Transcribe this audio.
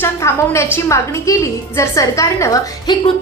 थांबवण्याची मागणी केली. जर सरकारनं हे कृत्य